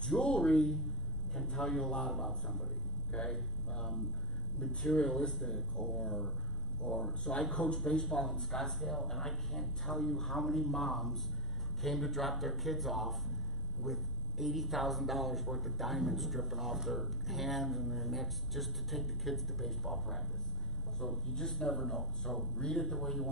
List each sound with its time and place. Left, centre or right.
0.2 s a sound: left
1.8 s speech: left
2.0 s speech: centre
3.1 s speech: left; by 5.9 s centre
5.9 s speech: left
7.0 s speech: left
8.0 s speech: centre